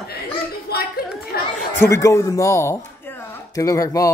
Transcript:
Well, I couldn't tell. So we go to the mall, to Little Park Mall.